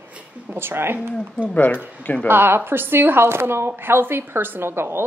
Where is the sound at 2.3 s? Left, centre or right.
Right.